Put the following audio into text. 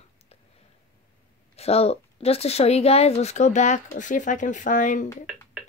So just to show you guys, let's go back. Let's see if I can find.